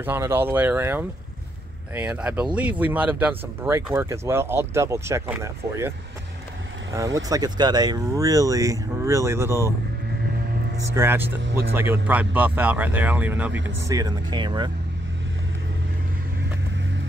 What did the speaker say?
On it all the way around. And I believe we might have done some brake work as well. I'll double check on that for you. Looks like it's got a really, really little scratch that looks like it would probably buff out right there. I don't even know if you can see it in the camera.